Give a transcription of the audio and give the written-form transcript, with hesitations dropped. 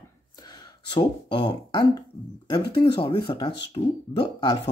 So, and everything is always attached to the alpha.